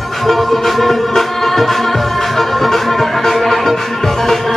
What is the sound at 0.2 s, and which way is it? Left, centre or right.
Music, centre.